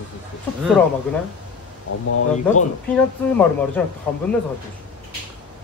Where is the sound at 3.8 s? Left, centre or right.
Centre.